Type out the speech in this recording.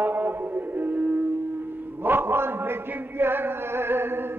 Lokman Hekim geldi.